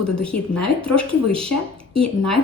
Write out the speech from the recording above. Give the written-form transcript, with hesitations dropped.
Буде дохід навіть трошки вище, і.